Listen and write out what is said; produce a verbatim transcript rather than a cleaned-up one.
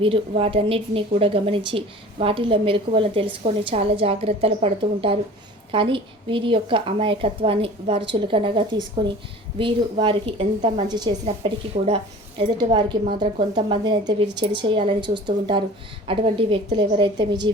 వీరు వాటన్నిటినీ కూడా గమనించి వాటిలో మెలకువలను తెలుసుకొని చాలా జాగ్రత్తలు పడుతూ ఉంటారు. కానీ వీరి యొక్క అమాయకత్వాన్ని వారు చులకనగా తీసుకొని వీరు వారికి ఎంత మంచి చేసినప్పటికీ కూడా ఎదుటి వారికి మాత్రం కొంతమందిని అయితే వీరు చెడు చేయాలని చూస్తూ ఉంటారు. అటువంటి వ్యక్తులు ఎవరైతే మీ జీవి.